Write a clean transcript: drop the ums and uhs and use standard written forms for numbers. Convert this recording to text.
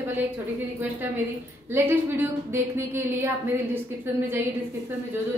पहले एक छोटी सी रिक्वेस्ट है, मेरी लेटेस्ट वीडियो देखने के लिए आप मेरे डिस्क्रिप्शन में जाइए, डिस्क्रिप्शन में जो जो